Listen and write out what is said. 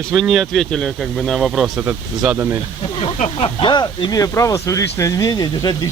Есть вы не ответили как бы на вопрос этот заданный. Я имею право свое личное мнение держать.